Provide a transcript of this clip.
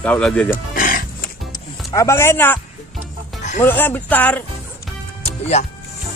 Tahu lagi aja. Abang enak. Mulutnya besar. Iya.